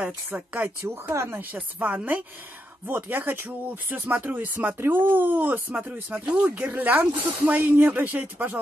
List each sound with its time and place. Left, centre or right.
0.0 s speech: right
1.0 s speech: right
1.5 s speech: right